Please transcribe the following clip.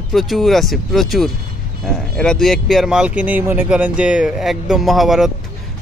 প্রচুর আছে, প্রচুর। হ্যাঁ, এরা দুই এক পেয়ার মাল কিনেই মনে করেন যে একদম মহাভারত।